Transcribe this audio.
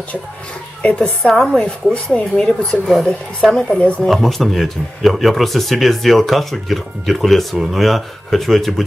Это самые вкусные в мире бутерброды и самые полезные. А можно мне один? Я просто себе сделал кашу геркулесовую, но я хочу эти.